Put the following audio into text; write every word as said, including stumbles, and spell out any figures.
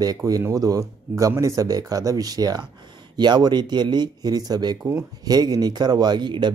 ಎನ್ನುವುದು ಗಮನಿಸಬೇಕಾದ ವಿಷಯ. ಯಾವ ರೀತಿಯಲ್ಲಿ ಇರಿಸಬೇಕು, ಹೇಗೆ ನಿಖರವಾಗಿ ಇಡಬೇಕು.